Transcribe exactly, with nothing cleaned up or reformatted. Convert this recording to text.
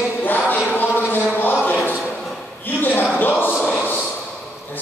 Gravity of quantum mechanical objects, you can have no space.